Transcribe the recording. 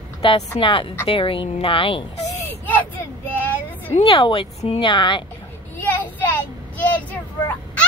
That's not very nice. Yes, it is. No, it's not. Yes, it is for